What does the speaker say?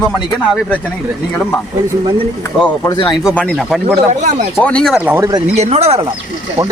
பண்ணிக்க நாவே பிரச்சனை இல்லை. நீங்களும் வாங்க. போலீஸ் வந்து ஓ, போலீஸ் நான் இன்ஃபார்ம் பண்ணி போட்டு தான். ஓ, நீங்க வரலாம், ஒரு பிரச்சனை. நீங்க என்னோட வரலாம்.